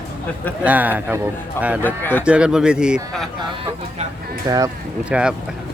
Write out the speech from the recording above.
ครับผมเดี๋ยวเจอกันบนเวที ครับขอบคุณครับ ครับขอบคุณครับ